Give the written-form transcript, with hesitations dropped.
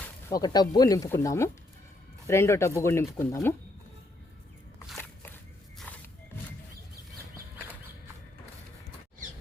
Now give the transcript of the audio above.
ఒక టబ్బు నింపుకున్నాము, రెండో టబ్బు కూడా నింపుకుందాము.